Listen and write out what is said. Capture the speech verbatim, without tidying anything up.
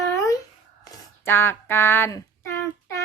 จากการ จาก